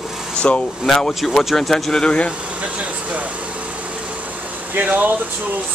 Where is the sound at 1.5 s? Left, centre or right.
Centre.